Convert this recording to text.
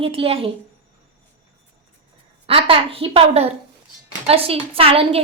घेतली आहे. आता ही पावडर अशी चाळण.